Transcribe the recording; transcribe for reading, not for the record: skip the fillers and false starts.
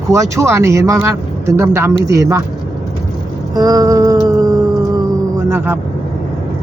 ขัวชั่วนี่เห็นบ่ ถึงดำๆ นี่สิเห็นบ่ เออ นะครับ